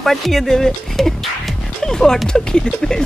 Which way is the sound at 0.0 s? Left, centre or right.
Centre.